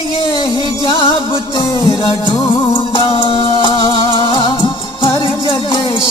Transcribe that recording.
ये हिजाब तेरा ढूंढा हर जगह।